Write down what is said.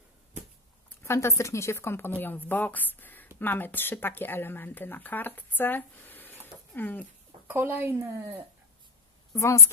Fantastycznie się wkomponują w boks. Mamy trzy takie elementy na kartce. Kolejny wąski.